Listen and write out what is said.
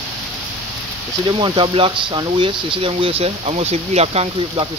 You see the amount of blocks and waste, you see them waste eh? I must build a concrete block.